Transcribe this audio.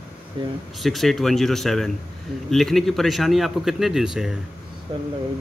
68107। लिखने की परेशानी आपको कितने दिन से है? सर लगभग।